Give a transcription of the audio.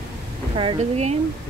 Prior to the game?